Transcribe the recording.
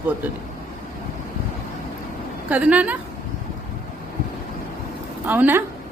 పోతుంది కదా నాన్న? అవునా?